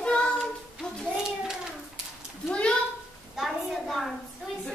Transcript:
Do you? Dance, dance.